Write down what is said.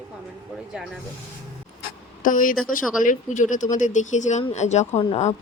Comment করে জানাবে। তো এই দেখো সকালের পুজোটা তোমাদের দেখিয়েছিলাম যখন।